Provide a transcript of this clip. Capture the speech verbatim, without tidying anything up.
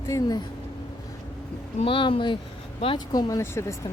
Дитини, мами, батько у мене ще десь там.